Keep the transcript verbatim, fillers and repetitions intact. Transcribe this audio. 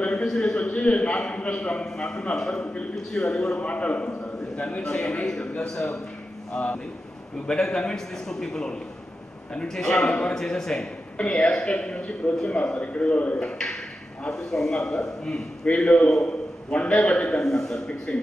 Beneficiaries వచ్చి not interest అంటున్నారు sir. పిలిపించి అది కూడా మాట్లాడతాం సార్ అది. కన్విన్స్ చేయండి, because you better convince this two people only. Convince చేసి వాళ్ళ ద్వారా చేసేసేయండి. ఆస్పెక్ట్ నుంచి ఇప్పుడు వచ్చున్నారు సార్, ఇక్కడ ఆఫీస్లో ఉన్నారు సార్. Hmm. వీళ్ళు వన్ డే పట్టింది అంటున్నారు సార్ ఫిక్సింగ్.